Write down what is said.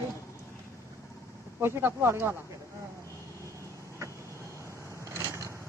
పోసేటప్పుడు అడగాల.